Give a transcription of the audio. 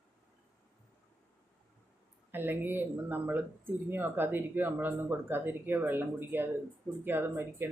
അല്ലെങ്കിൽ നമ്മൾ തിരിഞ്ഞു നോക്കാതിരിക്കുകയോ നമ്മളൊന്നും കൊടുക്കാതിരിക്കുകയോ വെള്ളം കുടിക്കാതെ മരിക്കണം.